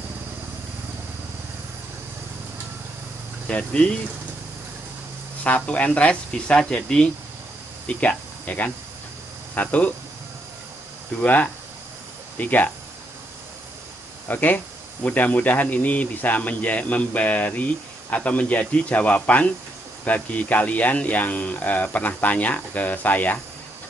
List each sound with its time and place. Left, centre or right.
3.5 s speech: centre
5.4 s speech: left
11.2 s speech: left
14.2 s speech: left